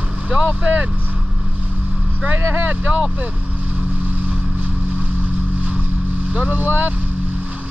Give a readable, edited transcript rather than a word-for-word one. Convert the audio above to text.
Dolphins! Straight ahead, dolphin. Go to the left.